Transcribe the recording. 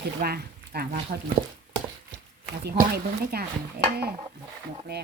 คิดว่ากะว่าพอดี เราสิห่อให้เบิ่งได้จ้ากันเด้อหมกแรก